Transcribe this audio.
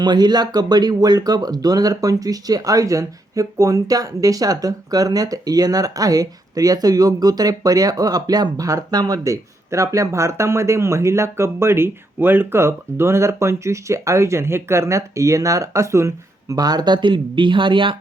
महिला kabaddi world cup 2025चे आयोजन हे कोणत्या देशात करण्यात येणार आहे? तर याचं योग्य उत्तर आहे पर्याय अ, आपल्या भारतामध्ये. तर आपल्या भारतामध्ये महिला कबड्डी वर्ल्ड कप 2025चे आयोजन हे करण्यात येणार असून भारतातील बिहार या.